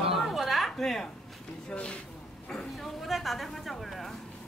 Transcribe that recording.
都是我的。对呀。行，我再打电话叫个人啊。